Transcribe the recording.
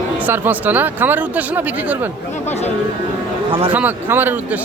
4-5টা না? খামারের উদ্দেশ্যে না বিক্রি করবেন? খামারের উদ্দেশ্যে।